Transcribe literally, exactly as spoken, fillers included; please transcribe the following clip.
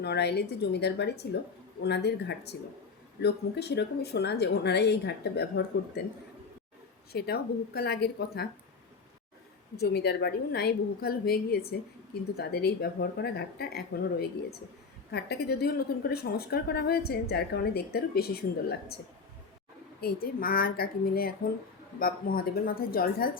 নড়াইলের যে জমিদার বাড়ি ছিল ওনাদের ঘাট ছিল। লোকমুখে সেরকমই শোনা যে ওনারাই এই ঘাটটা ব্যবহার করতেন। সেটাও বহুকাল আগের কথা। জমিদার বাড়িও নাই, বহুকাল হয়ে গিয়েছে, কিন্তু তাদের এই ব্যবহার করা ঘাটটা এখনও রয়ে গিয়েছে। ঘাটটাকে যদিও নতুন করে সংস্কার করা হয়েছে, যার কারণে দেখতে আরও বেশি সুন্দর লাগছে। এই যে মা আর কাকি মিলে এখন বাপ মহাদেবের মাথায় জল ঢালছে।